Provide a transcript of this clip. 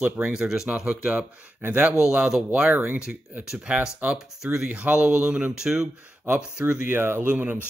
Slip rings, they're just not hooked up, and that will allow the wiring to pass up through the hollow aluminum tube, up through the aluminum